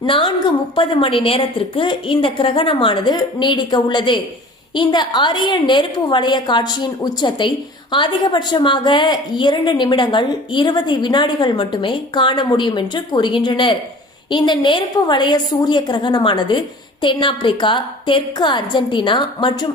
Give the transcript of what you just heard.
4:30 மணி நேரத்திற்கு இந்த கிரகணமானது நீடிக்க உள்ளது. இந்த அரிய நெருப்பு வளைய காட்சியின் உச்சத்தை அதிகபட்சமாக 2 நிமிடங்கள் 20 வினாடிகள் மட்டுமே காண முடியும் என்று கூறுகின்றனர். இந்த நெருப்பு வளைய சூரிய கிரகணமானது தென்னாப்பிரிக்கா, தெற்கு அர்ஜென்டினா மற்றும்